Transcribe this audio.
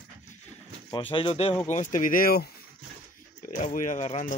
Pues ahí los dejo con este video. Yo ya voy a ir agarrando.